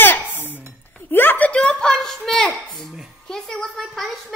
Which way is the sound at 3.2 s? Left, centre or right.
Centre.